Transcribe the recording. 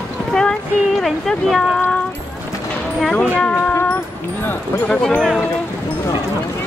재원 씨 왼쪽이요. 안녕하세요. 네.